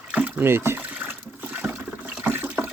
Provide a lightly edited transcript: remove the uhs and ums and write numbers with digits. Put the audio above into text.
Медь.